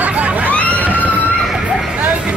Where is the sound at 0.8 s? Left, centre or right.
Right.